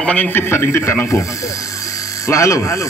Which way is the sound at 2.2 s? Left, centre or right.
Left.